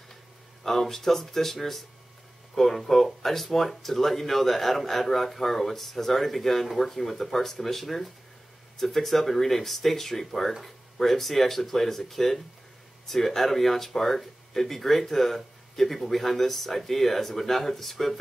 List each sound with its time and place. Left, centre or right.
0.7 s speech: centre